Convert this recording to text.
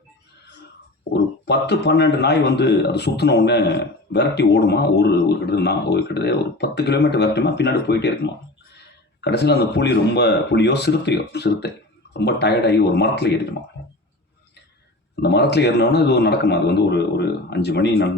ஒரு 10-12 நாய் வந்து அது சுற்றின உடனே விரட்டி ஓடுமா. ஒரு கிட்டத்தட்ட ஒரு 10 கிலோமீட்டர் விரட்டுமா, பின்னாடி போயிட்டே இருக்குமா. கடைசியில் அந்த புலி ரொம்ப, புலியோ சிறுத்தையோ, சிறுத்தை ரொம்ப டயர்டாகி ஒரு மரத்தில் ஏறிடுமா. அந்த மரத்தில் ஏறினோடனே இது ஒரு நடக்குமா. அது வந்து ஒரு 5 மணி.